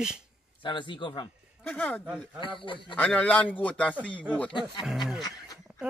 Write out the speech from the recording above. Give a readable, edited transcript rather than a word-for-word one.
So where sea come from? And a land goat, a sea goat.